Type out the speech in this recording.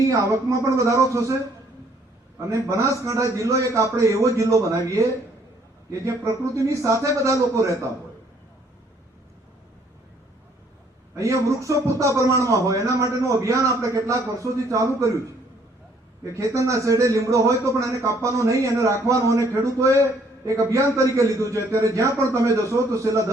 આવકમાં પણ વધારો થશે અને બનાસકાંઠા જિલ્લો એક આપણે એવો જિલ્લો બનાવીએ કે જ્યાં પ્રકૃતિની સાથે બધા લોકો રહેતા હોય, અહીંયા વૃક્ષો પૂરતા પ્રમાણમાં હોય. એના માટેનું અભિયાન આપણે કેટલાક વર્ષોથી ચાલુ કર્યું છે કે ખેતરના શેઢે લીમડો હોય તો પણ એને કાપવાનો નહીં, એને રાખવાનો. અને ખેડૂતોએ એક અભિયાન તરીકે લીધું છે. અત્યારે જ્યાં પણ તમે જશો તો છેલ્લા